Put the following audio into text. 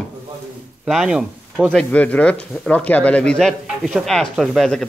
Lányom, hozz egy vödröt, rakjál bele vizet, és csak áztasd be ezeket.